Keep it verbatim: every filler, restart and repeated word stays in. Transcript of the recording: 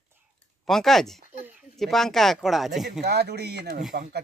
Pankaj? Chi Panka koda chi। लेकिन का जुड़ी ये ना पंकज।